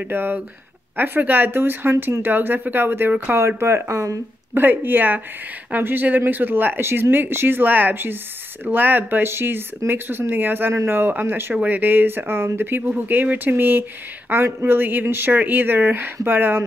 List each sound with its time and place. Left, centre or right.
0.0 s speech: right
4.6 s speech: right